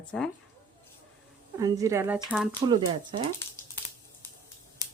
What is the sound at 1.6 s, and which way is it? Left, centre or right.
Speech, centre.